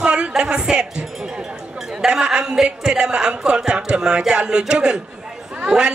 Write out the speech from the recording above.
Xol dafa sedd, dama am mbégte, dama am contentement. Diallo jógal.